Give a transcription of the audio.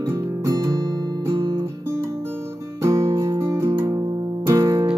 (no speech)